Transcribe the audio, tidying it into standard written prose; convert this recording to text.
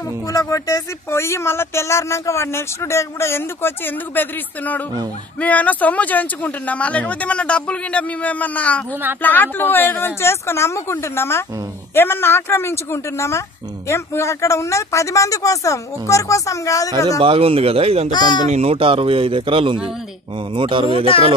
కూలగొట్టేసి పోయి మళ్ళీ తెల్లారినాక వాడు నెక్స్ట్ డే కూడా ఎందుకు వచ్చి ఎందుకు బెదిరిస్తున్నాడు? మేమేమైనా సొమ్ము చేయించుకుంటున్నామా, లేకపోతే ఏమన్నా డబ్బులు గిండ మేము ఏమన్నా ప్లాట్లు ఏమైనా చేసుకొని అమ్ముకుంటున్నామా, ఏమన్నా ఆక్రమించుకుంటున్నామా? ఏం అక్కడ ఉన్నది 10 మంది కోసం, ఒక్కరి కోసం కాదు. అదే బాగుంది కదా ఇదంతా. కంపెనీ 165 ఎకరాలు ఉంది. 165 ఎకరాలు.